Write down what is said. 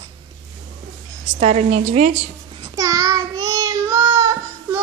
Stary niedźwiedź? Stary.